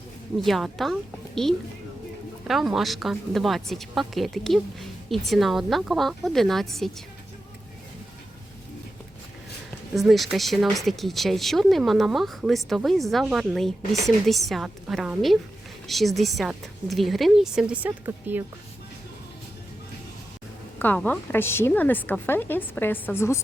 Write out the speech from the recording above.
М'ята і ромашка 20 пакетиків і ціна однакова 11. Знижка ще на ось такий чай чорний Мономах листовий заварний 80 грамів, 62 гривні 70 копійок. Кава розчинна Нескафе Еспресо з.